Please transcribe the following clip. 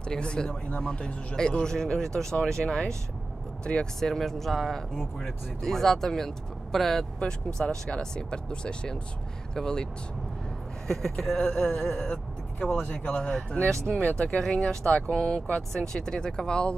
Teria que ser. Ainda mantens os injetores? Os injetores são originais, teria que ser mesmo já. Um upgradezinho. Exatamente, para depois começar a chegar assim perto dos 600 cavalitos. Que cavalagem é que ela tem? Neste momento a carrinha está com 430 cavalos.